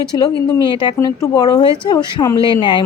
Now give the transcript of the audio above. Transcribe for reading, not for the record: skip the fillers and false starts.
ছিল, কিন্তু মেয়েটা এখন একটু বড় হয়েছে, ও সামলে নেয়।